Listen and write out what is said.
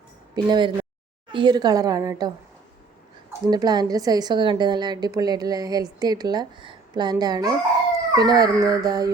പിന്നെ വരുന്ന ഈ ഒരു കളറാണ് കേട്ടോ. ഇതിന്റെ പ്ലാന്റിന്റെ സൈസൊക്കെ കണ്ട് നല്ല അടിപൊളിയായിട്ടുള്ള ഹെൽത്തി ആയിട്ടുള്ള പ്ലാന്റാണ്. പിന്നെ വരുന്നത്.